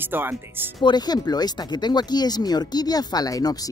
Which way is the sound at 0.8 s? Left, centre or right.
Left.